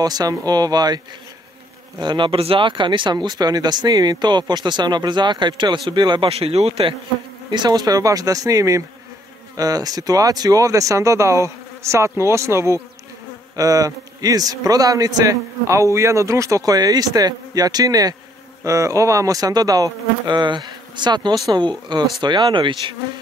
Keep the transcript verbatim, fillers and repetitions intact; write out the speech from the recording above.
Sam ovaj na brzaka, nisam uspeo ni da snimim to, pošto sam na brzaka i pčele su bile baš i ljute. Nisam uspeo baš da snimim e, situaciju. Ovde sam dodao satnu osnovu e, iz prodavnice, a u jedno društvo koje je iste jačine, e, ovamo sam dodao e, satnu osnovu e, Stojanović.